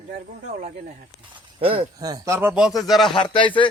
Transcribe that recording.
হ্যাঁ, তারপর বলছে যারা হারতে আইছে।